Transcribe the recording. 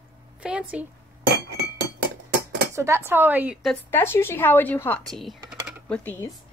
Fancy. So that's usually how I do hot tea with these.